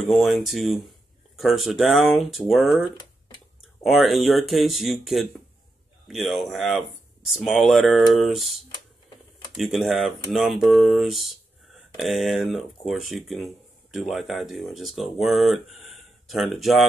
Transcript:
Going to cursor down to Word, or in your case, you could, have small letters, you can have numbers, and of course you can do like I do and just go Word, turn the jog.